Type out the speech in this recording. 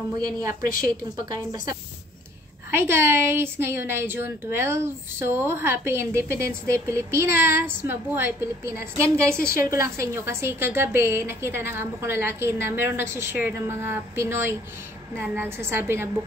Mo yan i-appreciate yung pagkain. Basta. Hi guys! Ngayon ay June 12. So, Happy Independence Day, Pilipinas! Mabuhay Pilipinas! Yan guys, i-share ko lang sa inyo kasi kagabi nakita ng amo kong lalaki na meron nagsishare ng mga Pinoy na nagsasabi na